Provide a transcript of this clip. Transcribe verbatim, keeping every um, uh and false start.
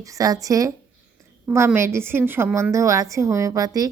আছে বা মেডিসিন সম্বন্ধেও আছে হোমিওপ্যাথিক।